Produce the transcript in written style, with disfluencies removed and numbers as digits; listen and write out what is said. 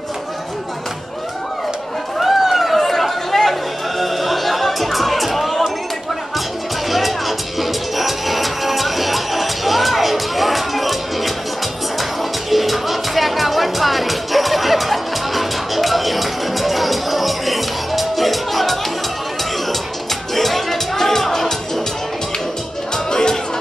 Se acabó el party.